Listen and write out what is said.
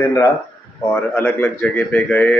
दिन रहा और अलग अलग जगह पे गए।